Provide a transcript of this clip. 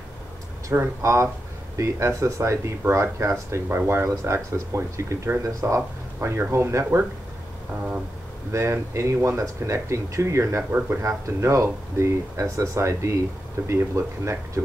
Turn off the SSID broadcasting by wireless access points. You can turn this off on your home network. Then anyone that's connecting to your network would have to know the SSID to be able to connect to